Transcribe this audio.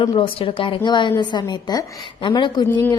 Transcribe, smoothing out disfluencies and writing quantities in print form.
ബ്രോസ്റ്റഡൊക്കെ അരങ്ങ് വാങ്ങുന്ന സമയത്ത് നമ്മുടെ കുഞ്ഞുങ്ങൾ.